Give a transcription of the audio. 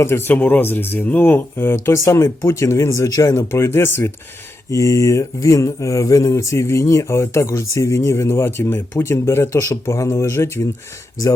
В цьому розрізі. Ну, той самий Путін, він, звичайно, пройдисвіт, і він винен у цій війні, але також у цій війні винуваті ми. Путін бере те, що погано лежить, він взяв.